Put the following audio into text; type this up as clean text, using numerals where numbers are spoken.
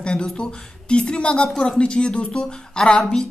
हैं दोस्तों। तीसरी मांग आपको रखनी चाहिए दोस्तों, आरआरबी।